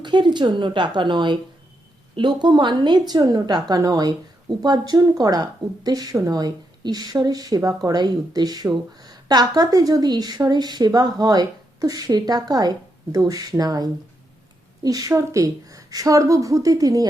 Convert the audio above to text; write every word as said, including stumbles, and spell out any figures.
সুখের জন্য টাকা নয়, লোকমান্যের জন্য টাকা নয়, উপার্জন করা উদ্দেশ্য নয়, ঈশ্বরের সেবা করাই উদ্দেশ্য। টাকাতে যদি ঈশ্বরের সেবা হয় তো সে টাকায় দোষ নাই। ঈশ্বরকে সর্বভূতে তিনি।